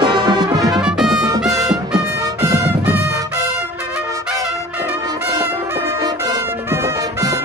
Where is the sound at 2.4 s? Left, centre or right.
Centre.